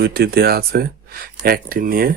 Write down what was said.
দুইটি দেয়া আছে, একটি নিয়ে।